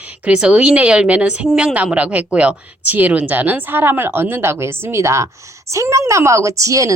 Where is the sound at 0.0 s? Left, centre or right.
Centre.